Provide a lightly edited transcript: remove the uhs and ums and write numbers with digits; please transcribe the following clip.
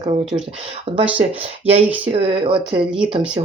От бачите, я їх от літом сьогодні.